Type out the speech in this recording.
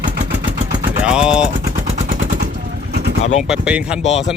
เดี๋ยว เอาลงไปปีนคันบ่อซะ